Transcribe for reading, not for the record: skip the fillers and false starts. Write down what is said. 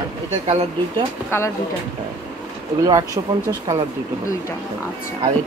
এটা কালার দুইটা। কালার দুইটা। হ্যাঁ, এগুলো 850, কালার দুইটা। দুইটা, আচ্ছা। আর।